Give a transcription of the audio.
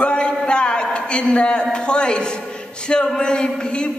Right back in that place so many people.